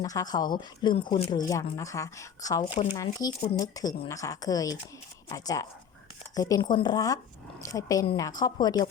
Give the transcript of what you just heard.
นะคะ เขาลืมคุณหรือยังนะคะ เขาคนนั้นที่คุณนึกถึงนะคะ เคย อาจจะ เคยเป็นคนรัก เคยเป็นครอบครัวเดียว